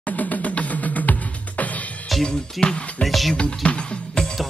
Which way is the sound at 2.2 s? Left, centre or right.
Left.